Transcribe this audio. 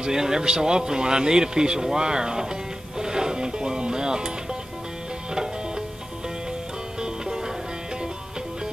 In, and every so often when I need a piece of wire, I'll yank one of them out.